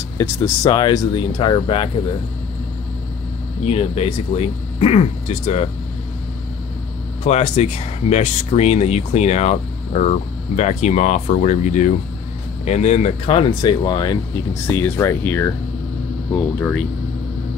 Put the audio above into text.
It's the size of the entire back of the unit, basically. Just a plastic mesh screen that you clean out or vacuum off or whatever you do. And then the condensate line, you can see, is right here. A little dirty.